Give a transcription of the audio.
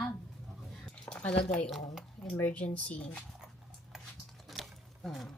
Nakalagay, oh, emergency. Oh.